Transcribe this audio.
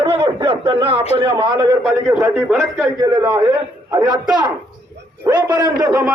सर्व गोष्टी असताना आपण या महानगरपालिकेसाठी बरंच काही केलेलं आहे. आणि आता जोपर्यंत समाज